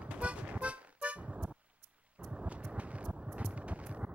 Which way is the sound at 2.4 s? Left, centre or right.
Right.